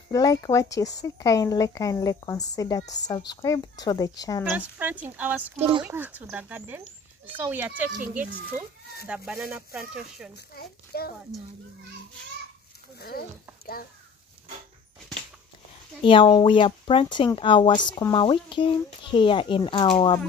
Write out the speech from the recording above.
If you like what you see, kindly, kindly consider to subscribe to the channel. Transplanting our sukuma wiki to the garden. So we are taking it to the banana plantation. Yeah, we are planting our sukuma wiki here in our